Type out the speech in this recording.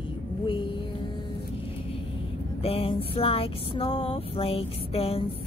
Dance like snowflakes, dance.